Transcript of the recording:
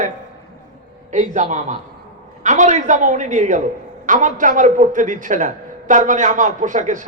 এই জামা আমার এই জামা উনি নিয়ে গেল, আমারটা আমার পড়তে দিচ্ছে না, তার মানে আমার পোশাকের।